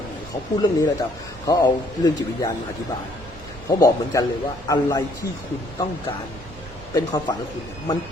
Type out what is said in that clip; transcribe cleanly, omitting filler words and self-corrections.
เขาพูดเรื่องนี้เลยแต่เขาเอาเรื่องจิตวิญญาณมาอธิบาย เขาบอกเหมือนกันเลยว่าอะไรที่คุณต้องการ เป็นความฝันของคุณเนี่ยมัน